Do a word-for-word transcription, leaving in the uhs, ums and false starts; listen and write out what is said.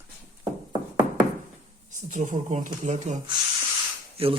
Strafor kontraplakla.